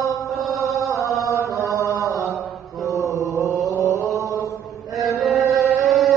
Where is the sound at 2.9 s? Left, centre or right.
Left.